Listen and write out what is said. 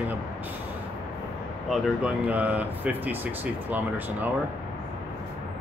Oh, they're going 50, 60 kilometers an hour.